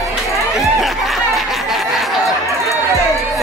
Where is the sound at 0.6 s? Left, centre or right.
Centre.